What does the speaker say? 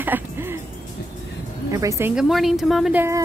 Everybody's saying good morning to Mom and Dad.